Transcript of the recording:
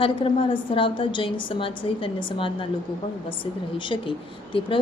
કાર્યક્રમમાં રસ ધરાવતા જૈન સમાજ સહિત અન્ય સમાજના લોકો પણ ઉપસ્થિત રહી શકે તે.